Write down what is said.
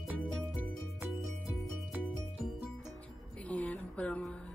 And I'm put on my